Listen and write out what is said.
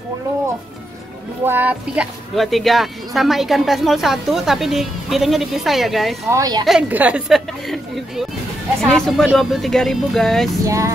10, 23. 23. Sama ikan pesmol satu, tapi di piringnya dipisah ya guys. Oh ya. Guys. Ibu. Ini semua 23.000 guys. Ya.